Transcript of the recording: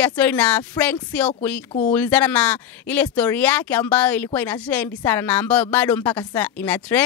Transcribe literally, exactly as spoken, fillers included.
Story na Frank Sio kuulizana na ile story yake ambayo ilikuwa ina trend sana na ambayo bado mpaka sasa ina trend.